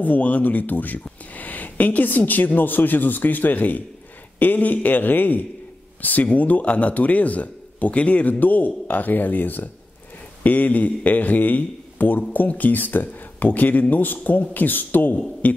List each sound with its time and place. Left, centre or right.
0.0 s speech: left